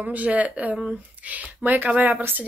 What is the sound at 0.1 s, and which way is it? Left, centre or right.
Speech, right.